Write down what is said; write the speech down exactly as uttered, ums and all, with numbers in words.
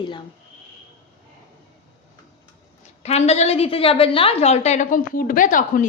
দিলাম। ঠান্ডা জলে দিতে যাবেন না, জলটা এরকম ফুটবে তখনই।